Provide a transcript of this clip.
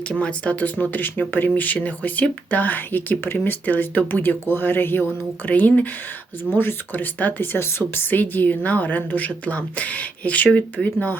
Які мають статус внутрішньо переміщених осіб та які перемістились до будь-якого регіону України, зможуть скористатися субсидією на оренду житла. Якщо відповідно.